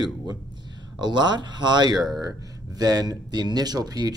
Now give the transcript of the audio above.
A lot higher than the initial pH.